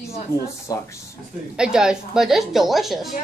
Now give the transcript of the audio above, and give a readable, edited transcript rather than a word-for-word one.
School sucks. It does, but it's delicious.